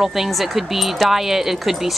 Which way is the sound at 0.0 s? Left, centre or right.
Centre.